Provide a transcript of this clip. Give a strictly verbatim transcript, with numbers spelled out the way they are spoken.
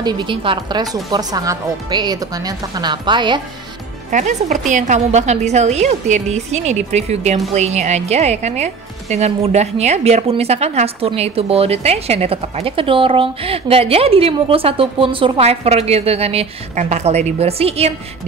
Dibikin karakternya super sangat O P gitu kan ya, entah kenapa ya. Karena seperti yang kamu bahkan bisa lihat ya di sini di preview gameplaynya aja ya kan ya, dengan mudahnya, biarpun misalkan Hasturnya itu bawa detention ya tetap aja kedorong, nggak jadi dimukul satupun survivor gitu kan ya, tentakelnya dibersihin.